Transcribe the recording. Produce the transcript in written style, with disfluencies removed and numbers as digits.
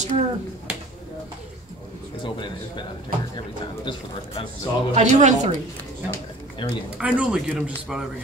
It's opening. It's been Undertaker every time. Just for the record. I do run 3. Okay. Every game. I normally get them just about every game.